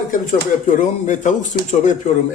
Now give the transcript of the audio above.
Harika bir çorba yapıyorum ve tavuk suyu çorba yapıyorum.